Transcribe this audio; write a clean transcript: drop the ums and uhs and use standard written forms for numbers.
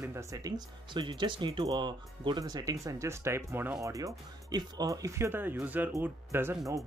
In the settings, so you just need to go to the settings and just type mono audio. If you're the user who doesn't know